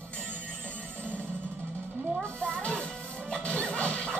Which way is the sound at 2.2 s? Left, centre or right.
Left.